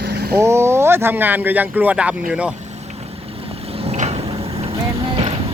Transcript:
โอ้ยทำงานก็ยังกลัวดำอยู่เนาะ แม่นให้